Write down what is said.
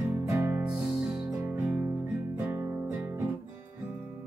(no speech)